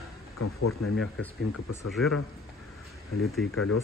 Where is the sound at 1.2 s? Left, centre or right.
Centre.